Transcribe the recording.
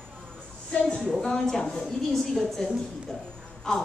身体我刚刚讲的一定是一个整体的啊。